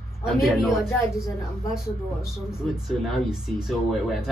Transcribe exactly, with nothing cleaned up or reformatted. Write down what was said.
And they are Or maybe your not. dad is an ambassador or something. Good. So now you see. So we're, we're.